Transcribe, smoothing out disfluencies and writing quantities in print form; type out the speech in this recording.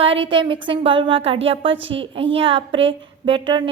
આ રીતે મિક્સિંગ બાઉલમાં કાઢ્યા પછી અહીંયા આપણે બેટરને